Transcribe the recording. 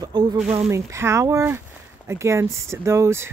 Overwhelming power against those.